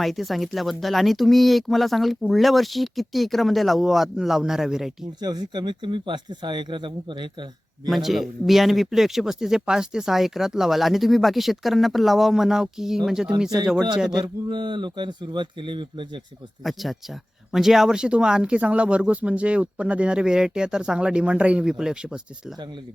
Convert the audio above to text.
माहिती सांगितल्याबद्दल. आणि तुम्ही एक मला सांगाल की पुढल्या वर्षी किती एकरामध्ये लावणार आहे व्हेरायटी? पुढच्या वर्षी कमीत कमी 5 ते 6 एकरात आपण हे बियाणं लावू. म्हणजे बियाणे विप्लव 135 हे 5 ते 6 एकरात लावाल आणि तुम्ही बाकी शेतकऱ्यांना पण लावावं म्हणाव की म्हणजे तुम्ही हो, आमच्या इथं आता जवळचे आहे तर? भरपूर लोकांनी सुरुवात केली विप्लवची 135. अच्छा, म्हणजे यावर्षी तुम्हाला आणखी चांगला भरघोस म्हणजे उत्पन्न देणारी व्हेरायटी आहे, तर चांगला डिमांड राहील विप्लव 135ला. चांगलं.